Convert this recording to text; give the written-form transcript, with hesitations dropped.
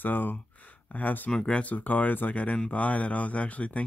So I have some regrets of cards like I didn't buy that I was actually thinking.